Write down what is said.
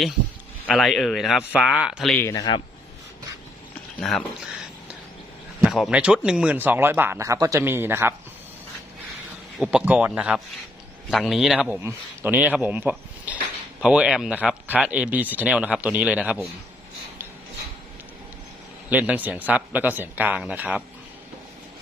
อะไรเอ่ยนะครับ ฟ้าทะเลนะครับ นะครับ นะครับในชุด 1200 บาทนะครับ ก็จะมีนะครับ อุปกรณ์นะครับ ดังนี้นะครับผมตัวนี้นะครับผม power amp นะครับ Class AB 4 Channel นะครับ ตัวนี้เลยนะครับผม เล่นทั้งเสียง sub แล้วก็เสียงกลางนะครับ